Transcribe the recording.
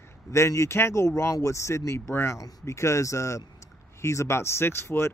Then you can't go wrong with Sydney Brown because he's about 6 foot.